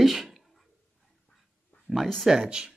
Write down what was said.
Mais 7.